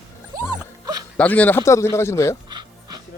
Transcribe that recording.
나중에는 합사도 생각하시는 거예요?